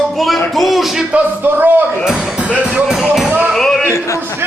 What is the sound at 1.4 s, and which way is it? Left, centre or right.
Speech, right.